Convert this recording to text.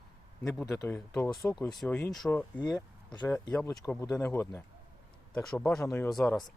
Не буде того соку і всього іншого, і вже яблучко буде негодне. Так що бажано його зараз.